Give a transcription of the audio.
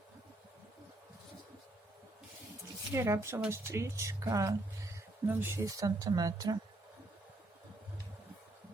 І репсова стрічка 0,6 см.